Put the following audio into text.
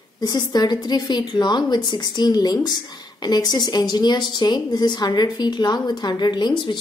This is 33 feet long with 16 links. And next is engineer's chain. This is 100 feet long with 100 links, which